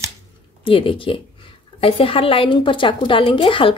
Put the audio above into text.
ये देखिए, ऐसे हर लाइनिंग पर चाकू डालेंगे, हल्का।